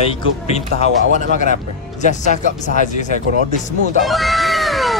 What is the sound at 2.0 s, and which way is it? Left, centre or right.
Speech, centre.